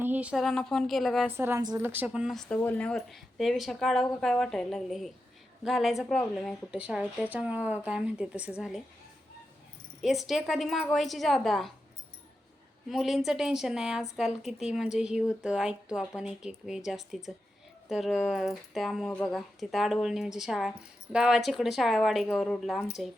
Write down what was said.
ही सरांना फोन केला का सरांचं लक्ष पण नसतं बोलण्यावर, त्यापेक्षा काढावं का काय वाटायला लागले. हे घालायचा प्रॉब्लेम आहे कुठं शाळेत, त्याच्यामुळं काय म्हणते तसं झाले. ST एखादी मागवायची जादा, मुलींचं टेन्शन नाही आजकाल किती म्हणजे ही होतं, ऐकतो आपण एक एक वेळ जास्तीचं. तर त्यामुळं बघा तिथं आडवळणी म्हणजे शाळा गावाच्या इकडं शाळा वाडेगाव रोडला आमच्या इकडं.